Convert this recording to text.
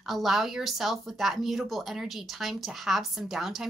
Allow yourself with that mutable energy time to have some downtime.